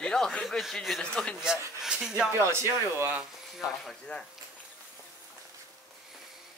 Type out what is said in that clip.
你让我规规矩矩的做，你看，你表情要有啊。青椒炒鸡蛋。